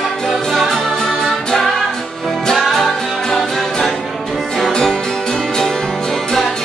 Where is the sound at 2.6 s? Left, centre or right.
Centre.